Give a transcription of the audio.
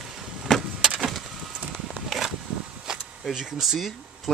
As you can see,